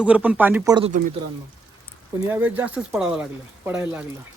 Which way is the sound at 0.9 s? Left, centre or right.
Right.